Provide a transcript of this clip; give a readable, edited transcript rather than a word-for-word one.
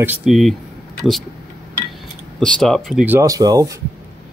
Next, the stop for the exhaust valve.